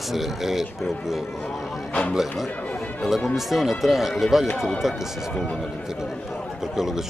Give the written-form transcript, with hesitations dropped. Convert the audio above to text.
È proprio l'emblema, è la commistione tra le varie attività che si svolgono all'interno del porto. Per quello che ci